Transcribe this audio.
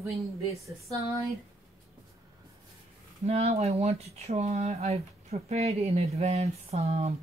Moving this aside. Now I want to try, I've prepared in advance some